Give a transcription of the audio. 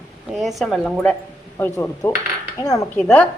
ലേശം വെള്ളം കൂടെ ഒഴിച്ചു കൊടുത്തു. ഇനി നമുക്കിത്